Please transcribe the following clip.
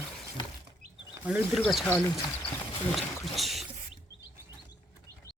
얼른 들어가 자, 얼른 자. 얼른 자. 그렇지.